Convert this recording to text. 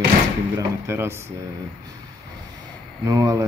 Z kim gramy teraz. No ale.